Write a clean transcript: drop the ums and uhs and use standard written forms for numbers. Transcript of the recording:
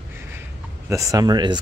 The summer is